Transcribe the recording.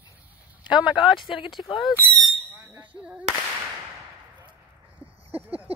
Oh my God, she's gonna get too close. There she is.